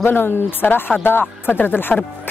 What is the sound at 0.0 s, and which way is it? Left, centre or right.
A woman's voice, left.